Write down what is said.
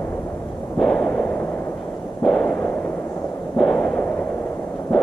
(no speech)